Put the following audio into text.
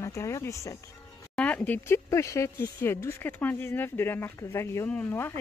L'intérieur du sac. On a des petites pochettes ici à 12,99 de la marque Valium en noir